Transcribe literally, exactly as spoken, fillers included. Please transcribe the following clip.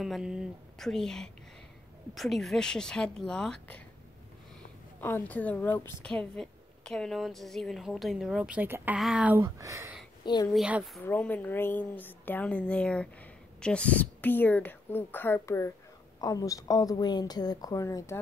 Him a pretty, pretty vicious headlock onto the ropes. Kevin, Kevin Owens is even holding the ropes like, ow. And we have Roman Reigns down in there, just speared Luke Harper almost all the way into the corner. That